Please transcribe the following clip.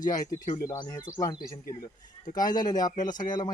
जे आहे ते ठेवलेलं आणि ह्याचं प्लांटेशन केलेलं. तर काय झालेलं आहे आपल्याला सगळ्याला.